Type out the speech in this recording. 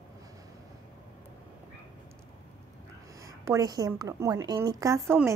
Por ejemplo, bueno, en mi caso me